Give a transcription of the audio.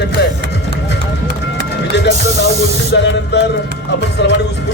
आहे. विजेत्यांचं नाव घोषित झाल्यानंतर आपण सर्वांनी.